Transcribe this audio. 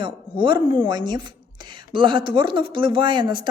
Гормонів, благотворно впливає на стан.